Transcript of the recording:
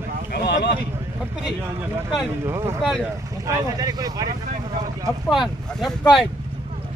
31, 32, 45, 41, 56, 51.